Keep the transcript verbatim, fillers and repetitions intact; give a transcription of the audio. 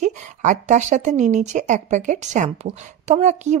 আর তার সাথে নিয়ে নিচ্ছি এক প্যাকেট শ্যাম্পু। তোমরা কি